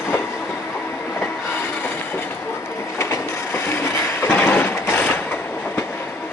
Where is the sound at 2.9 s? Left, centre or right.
Left.